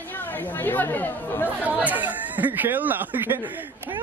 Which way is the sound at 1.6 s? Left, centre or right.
Right.